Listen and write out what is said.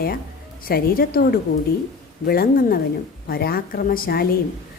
ശരീരത്തോടുകൂടി വിളങ്ങുന്നവനും പരാക്രമശാലിയും.